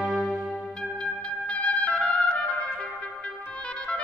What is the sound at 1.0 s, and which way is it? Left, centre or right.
Music, centre.